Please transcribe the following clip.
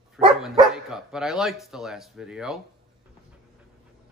For doing the makeup, but I liked the last video.